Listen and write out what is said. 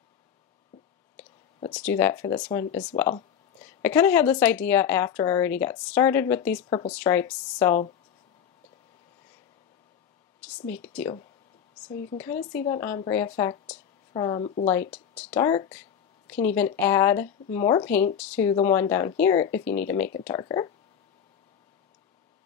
Let's do that for this one as well. I kind of had this idea after I already got started with these purple stripes, so just make do. So you can kind of see that ombre effect from light to dark. You can even add more paint to the one down here if you need to make it darker.